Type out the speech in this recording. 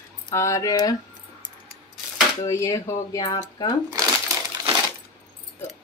और तो ये हो गया आपका। तो।